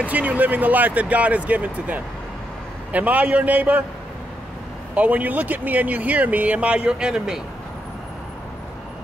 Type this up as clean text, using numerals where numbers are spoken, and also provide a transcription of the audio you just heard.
Continue living the life that God has given to them. Am I your neighbor? Or when you look at me and you hear me, am I your enemy?